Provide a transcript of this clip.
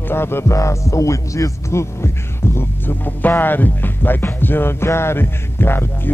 Da da da, so it just hooked me. Hooked to my body, like John got it. Gotta give.